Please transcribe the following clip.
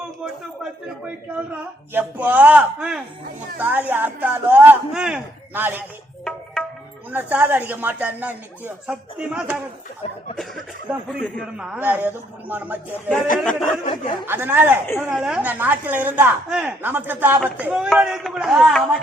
போட்டு பத்திர போய் கேள்றா. எப்போ உன் தாலி அறுத்தாலோ நாளைக்கு உன்னை சாக அடிக்க மாட்டான்னா நிச்சயம். சத்தியமா சாக இதான் புரியுது இடமா. வேற எதுவும் புடிமானமா தெரியல. வேற யாரும் கிடையாது உனக்கு. அதனால இந்த நாட்டுல இருந்தா நமக்கு தாபத்து. இவன் உயிரோட இருக்கக்கூடாது. ஆமா.